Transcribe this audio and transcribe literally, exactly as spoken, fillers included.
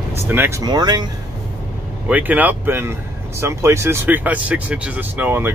It's the next morning, waking up, and in some places we got six inches of snow on the